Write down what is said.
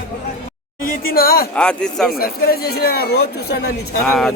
తీస్తాం. సబ్స్క్రైబ్ చేసిన రోజు చూస్తాను నీ ఛానల్.